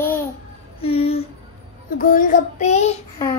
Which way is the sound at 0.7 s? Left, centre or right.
Centre.